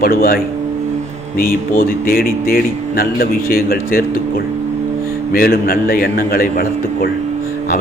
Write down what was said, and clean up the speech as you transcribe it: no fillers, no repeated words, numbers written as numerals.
படுவாய். நீ இப்போது தேடி தேடி நல்ல விஷயங்கள் சேர்த்துக்கொள். மேலும் நல்ல எண்ணங்களை வளர்த்துக்கொள்.